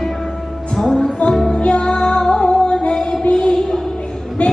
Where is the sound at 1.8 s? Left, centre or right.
Left.